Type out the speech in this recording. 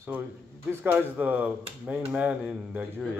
So this guy is the main man in Nigeria.